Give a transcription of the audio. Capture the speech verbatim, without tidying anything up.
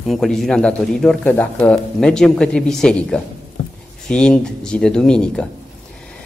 În coliziunea îndatoririlor, că dacă mergem către biserică, fiind zi de duminică,